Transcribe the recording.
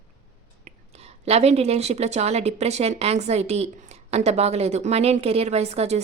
Love and రిలేషన్షిప్లో చాలా depression, anxiety, అంత బాగలేదు. Money and career వైజ్గా.